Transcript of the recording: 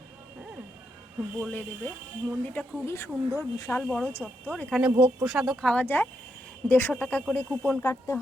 হ্যাঁ, বলে দেবে। মন্দিরটা খুবই সুন্দর, বিশাল বড় চত্বর। এখানে ভোগ প্রসাদও খাওয়া যায়। 150 টাকা করে কুপন কাটতে।